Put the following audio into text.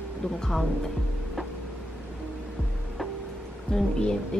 눈 가운데, 눈 위에.